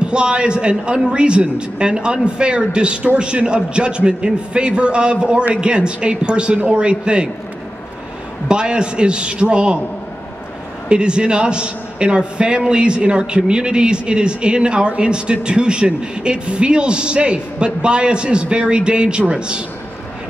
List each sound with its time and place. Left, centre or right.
0.0 s a man's voice: centre
8.5 s a man's voice: centre
10.9 s a man's voice: centre